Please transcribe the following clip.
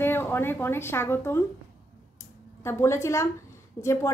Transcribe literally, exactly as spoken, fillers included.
অনেক অনেক স্বাগতম। তা বলেছিলাম যে পরে।